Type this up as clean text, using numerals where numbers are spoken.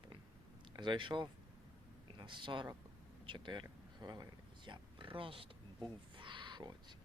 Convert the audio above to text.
Зайшов на 44 хвилини. Я просто був в шоці.